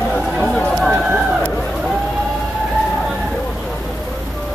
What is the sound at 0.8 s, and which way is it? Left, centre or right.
Run, centre.